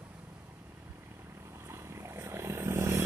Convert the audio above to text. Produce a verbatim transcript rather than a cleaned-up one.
(no speech)